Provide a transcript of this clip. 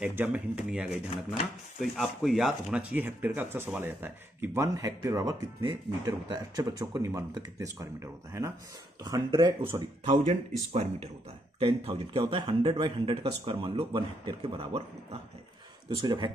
Exam में hint नहीं आएगा, ध्यान रखना। तो आपको याद होना चाहिए, हेक्टेयर का अक्सर सवाल आ जाता है कि 1 हेक्टेयर बराबर कितने मीटर होता है। अच्छे बच्चों को नहीं मालूम था कितने स्क्वायर मीटर होता है ना। तो 1000 स्क्वायर मीटर होता है, 10,000 क्या होता है, 100 बाई 100 का स्क्वायर मान लो 1 हेक्टेयर के बराबर होता है। तो इसको जब